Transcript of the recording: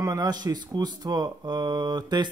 Naše iskustvo.